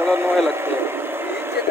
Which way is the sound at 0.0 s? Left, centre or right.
Right.